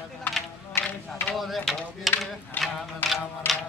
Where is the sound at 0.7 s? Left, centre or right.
Left.